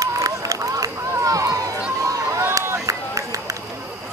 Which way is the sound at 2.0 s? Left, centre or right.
Right.